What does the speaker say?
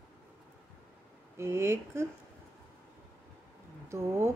1 2।